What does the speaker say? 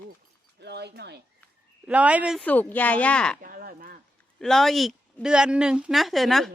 รออีกหน่อย ร้อยเป็นสุกยาย่า จะอร่อยมาก รออีกเดือนหนึ่งนะเธอนะ